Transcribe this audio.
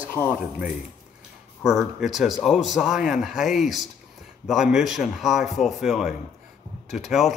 Haunted me, where it says, "O Zion, haste thy mission high fulfilling, to tell